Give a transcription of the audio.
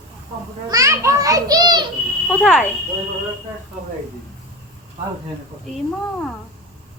কোথায়? এমা।